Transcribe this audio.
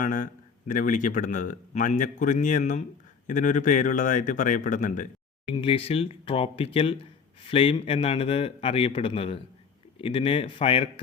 ആണ് ഇതിനെ വിളിക്കപ്പെടുന്നത്. മഞ്ഞക്കുറിഞ്ഞി എന്നും ഇതിനൊരു പേരുള്ളതായിട്ട് പറയപ്പെടുന്നുണ്ട്. ഇംഗ്ലീഷിൽ ട്രോപ്പിക്കൽ ഫ്ലെയിം എന്നാണിത് അറിയപ്പെടുന്നത്. ഇതിന് ഫയർ.